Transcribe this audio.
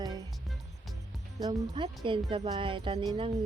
ลมพัดเย็นสบาย ตอนนี้นั่ง